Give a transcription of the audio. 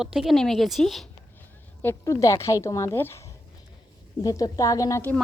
থেকে নেমে গেছি, একটু দেখাই তোমাদের ভেতরটা। আগে নাকি।